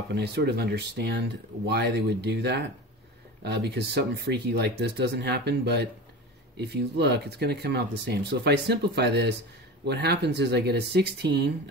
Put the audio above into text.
And I sort of understand why they would do that, because something freaky like this doesn't happen, but if you look, it's going to come out the same. So if I simplify this, what happens is I get a 16.